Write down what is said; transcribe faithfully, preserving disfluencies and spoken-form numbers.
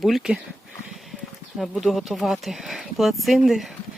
Бульки. Буду готувати плацинди.